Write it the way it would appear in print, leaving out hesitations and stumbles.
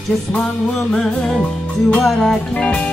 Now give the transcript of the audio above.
Just one woman, do what I can.